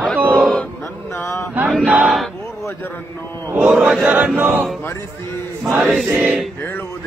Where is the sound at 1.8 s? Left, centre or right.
Centre.